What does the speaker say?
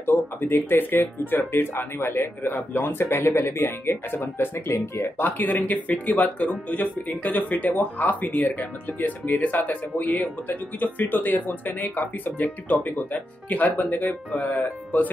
तो अभी देखते हैं इसके फ्यूचर अपडेट्स आने वाले हैं, अब लॉन्च से पहले पहले भी आएंगे, ऐसा OnePlus ने क्लेम किया है। बाकी अगर इनके फिट की बात करूं तो जो इनका जो फिट है वो half in year का है, मतलब कि जैसे मेरे साथ ऐसे वो ये होता है, जो कि जो फिट होता है ईयरफोन्स का ना, ये काफी सब्जेक्टिव टॉपिक होता है कि हर बंदे का पर्सनल।